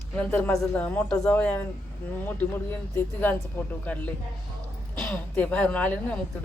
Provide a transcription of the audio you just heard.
नंतर माझं मोठं जावई आणि मोठी मुलगी आणि ते तिघांचे फोटो काढले. ते बाहेरून आले ना मग.